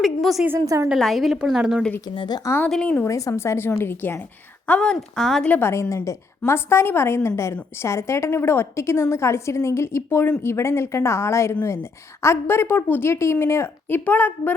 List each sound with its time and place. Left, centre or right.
0.0 s a woman's voice: centre
0.6 s a woman's voice: right
0.9 s a woman's voice: centre
2.5 s a woman's voice: left
3.3 s a woman's voice: left
4.8 s speech: centre
5.5 s a woman's voice: left
6.5 s a woman's voice: left
12.5 s speech: left